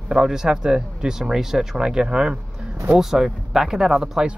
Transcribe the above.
But I'll just have to do some research when I get home. Also, back at that other place